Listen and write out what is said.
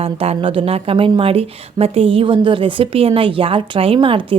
ಅಂತ ಅನ್ನೋದನ್ನು ಕಮೆಂಟ್ ಮಾಡಿ. ಮತ್ತು ಈ ಒಂದು ರೆಸಿಪಿಯನ್ನು ಯಾರು ಟ್ರೈ ಮಾಡ್ತೀರಾ?